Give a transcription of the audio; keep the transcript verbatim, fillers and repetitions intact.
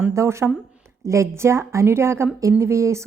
സന്തോഷം, ലജ്ജ, അനുരാഗം എന്നിവയെ.